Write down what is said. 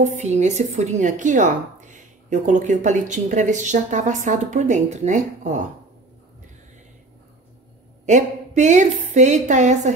Fofinho, esse furinho aqui, ó, eu coloquei o palitinho pra ver se já tava assado por dentro, né? Ó. É perfeita essa